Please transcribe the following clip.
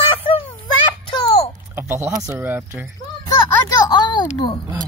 Velociraptor. A velociraptor. The other arm.